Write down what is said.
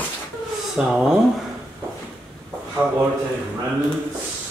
So, hot water tank remnants.